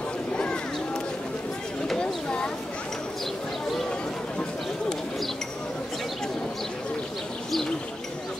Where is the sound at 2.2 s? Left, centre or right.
Left.